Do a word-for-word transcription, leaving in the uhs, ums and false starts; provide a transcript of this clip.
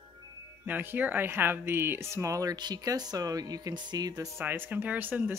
Now here I have the smaller Chica, so you can see the size comparison. This